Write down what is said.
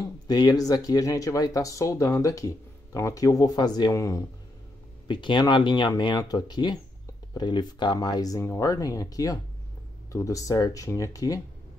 Deles aqui a gente vai estar soldando aqui. Então aqui eu vou fazer um pequeno alinhamento aqui, para ele ficar mais em ordem aqui, ó. Tudo certinho aqui.